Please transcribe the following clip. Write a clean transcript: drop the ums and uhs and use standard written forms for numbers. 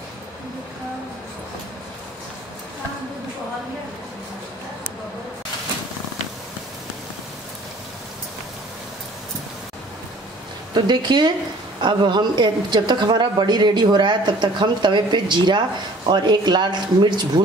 तो देखिए अब हम जब तक हमारा बड़ी रेडी हो रहा है तब तक हम तवे पे जीरा और एक लाल मिर्च भून।